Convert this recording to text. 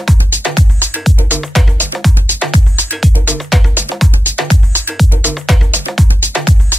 (no speech)